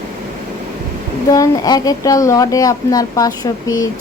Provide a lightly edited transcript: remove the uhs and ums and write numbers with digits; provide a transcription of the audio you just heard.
ধরেন এক একটা লটে আপনার 500 পিস,